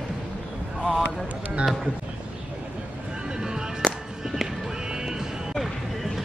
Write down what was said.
Oh, that's